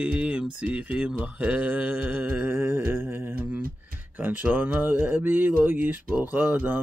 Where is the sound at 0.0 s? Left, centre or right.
Centre.